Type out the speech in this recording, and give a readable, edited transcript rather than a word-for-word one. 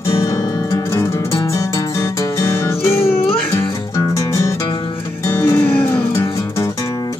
You. You.